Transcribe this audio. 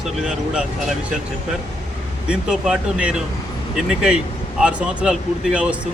గారు కూడా చాలా విషయాలు చెప్పారు. దీంతో పాటు నేను ఎన్నికై 6 సంవత్సరాలు పూర్తిగా వస్తుంది.